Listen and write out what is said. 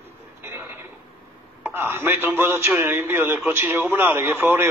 Metto in votazione l'invio del Consiglio Comunale. Chi è favorevole?